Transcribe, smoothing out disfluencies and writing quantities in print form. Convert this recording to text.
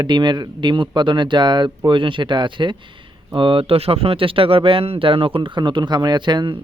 ডিম উৎপাদনের যা প্রয়োজন সেটা আছে। তো সবসময় চেষ্টা করবেন যারা নতুন নতুন খামারি আছেন।